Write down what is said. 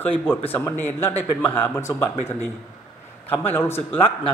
เคยบวชเป็นสามเณรและได้เป็นมหาเหมือนสมบัติเมธานี ทำให้เรารู้สึกรักนาง